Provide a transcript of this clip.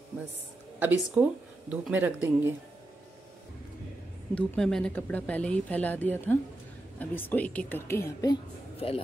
बस अब इसको धूप में रख देंगे। धूप में मैंने कपड़ा पहले ही फैला दिया था, अब इसको एक एक करके यहाँ पे फैला।